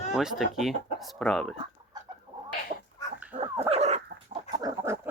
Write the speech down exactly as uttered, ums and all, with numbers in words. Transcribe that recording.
Ось такі справи.